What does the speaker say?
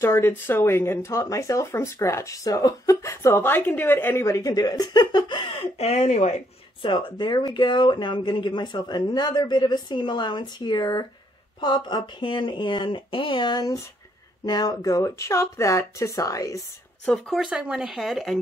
Started sewing and taught myself from scratch. So if I can do it, anybody can do it. Anyway, so there we go. Now I'm going to give myself another bit of a seam allowance here, pop a pin in, and now go chop that to size. So of course I went ahead and